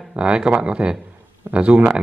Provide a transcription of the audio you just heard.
Đấy, các bạn có thể zoom lại.